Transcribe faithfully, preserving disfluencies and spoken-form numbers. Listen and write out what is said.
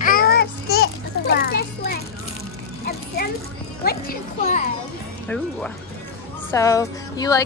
I want this one. This one. And some winter clothes. Ooh. So you like